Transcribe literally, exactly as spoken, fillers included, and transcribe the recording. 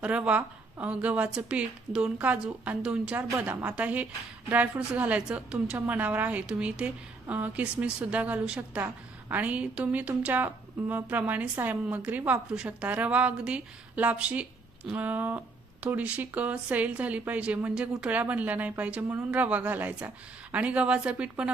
रवा, गव्हाचं पीठ, दोन काजू आणि दोन चार बदाम. आता हे ड्रायफ्रूट्स घालायचं तुमच्या मनावर आहे, तुम्ही इथे किसमिससुद्धा घालू शकता आणि तुम्ही तुमच्या प्रमाणे सामग्री वापरू शकता. रवा अगदी लापशी थोडीशी क सैल झाली पाहिजे, म्हणजे गुठळ्या बनल्या नाही पाहिजे म्हणून रवा घालायचा. आणि गव्हाचं पीठ पण.